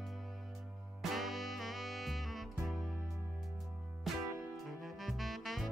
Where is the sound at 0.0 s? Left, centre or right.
Centre.